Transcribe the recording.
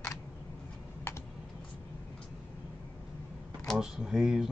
Austin Hays.